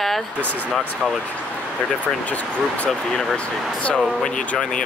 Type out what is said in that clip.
This is Knox College. They're different just groups of the university. So when you join the